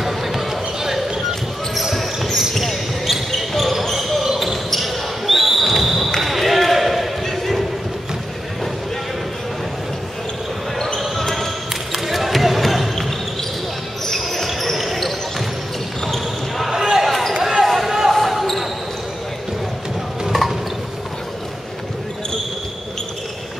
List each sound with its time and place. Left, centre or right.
0.0 s basketball bounce: centre
2.6 s basketball bounce: centre
7.2 s a sound: centre
11.1 s basketball bounce: centre
12.1 s basketball bounce: centre
14.1 s basketball bounce: centre
16.7 s basketball bounce: centre
17.0 s basketball bounce: centre
17.3 s basketball bounce: centre
18.1 s basketball bounce: centre
20.2 s a sound: centre